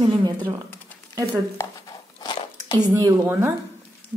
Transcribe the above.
Миллиметров. Этот из нейлона.